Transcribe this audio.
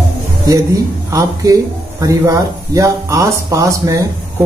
यदि आपके परिवार या आस-पास में।